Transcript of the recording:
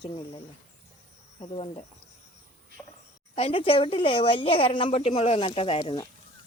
ില്ലല്ലോ, അതുകൊണ്ട് അതിന്റെ ചുവട്ടിൽ വലിയ കരണം പൊട്ടി മുളക് നട്ടതായിരുന്നു.